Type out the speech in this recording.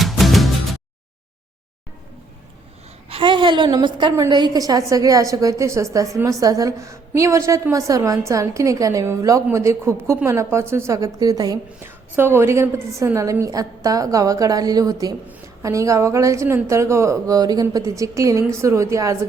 हाय, hello, नमस्कार मंडळी, कशा आहात सगळे? आशा करते स्वस्त असेल, मस्त असेल. मी वर्षा तुम्हा सर्वांचं आणखीन एका नवीन व्लॉगमध्ये खूप खूप मनापासून स्वागत करीत आहे. सो गौरी गणपती सणाला मी आत्ता गावाकडे आलेले होते आणि गावाकडे आल्याच्या नंतर गौरी गणपतीची क्लिनिंग सुरू होती आज.